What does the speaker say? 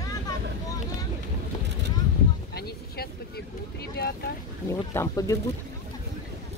Они сейчас побегут, ребята. Они вот там побегут.